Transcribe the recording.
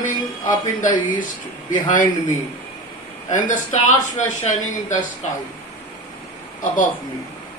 Up in the east behind me, and the stars were shining in the sky above me.